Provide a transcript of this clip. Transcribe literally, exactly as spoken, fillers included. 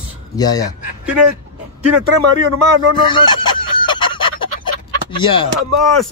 Ya, ya. Tiene, tiene tres maridos nomás, no, no, no. Ya. Nada más.